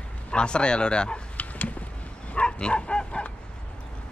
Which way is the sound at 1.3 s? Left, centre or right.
Left.